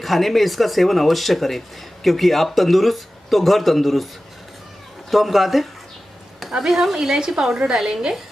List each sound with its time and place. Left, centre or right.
0.0 s speech: centre
5.1 s speech: centre